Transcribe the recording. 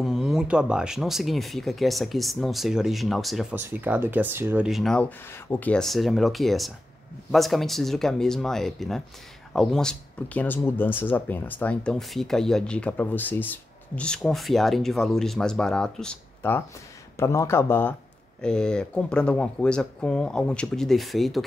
Muito abaixo. Não significa que essa aqui não seja original, que seja falsificada, que essa seja original ou que essa seja melhor que essa. Basicamente, vocês viram que é a mesma app, né? Algumas pequenas mudanças apenas, tá? Então fica aí a dica para vocês desconfiarem de valores mais baratos, tá? Para não acabar comprando alguma coisa com algum tipo de defeito.